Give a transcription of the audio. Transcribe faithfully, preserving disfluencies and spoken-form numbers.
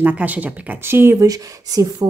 Na caixa de aplicativos, se for.